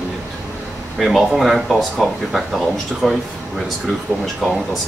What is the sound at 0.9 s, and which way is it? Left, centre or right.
Speech, centre.